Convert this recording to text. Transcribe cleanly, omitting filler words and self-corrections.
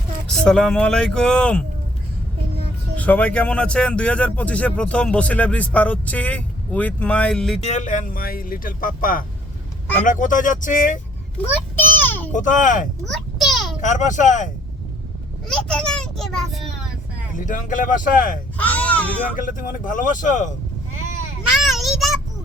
আসসালামু আলাইকুম, সবাই কেমন আছেন? 2025-এ প্রথম বসিলা ব্রিজ পার হচ্ছি with my little and my little papa. আমরা কোথায় যাচ্ছি? ঘুরতে। কোথায়? ঘুরতে। কার বাসায়? লিটল আঙ্কেল বাসায়। লিটল আঙ্কেলের বাসায়? লিটল আঙ্কেলটা তুমি অনেক ভালোবাসো? না, লিডাপু।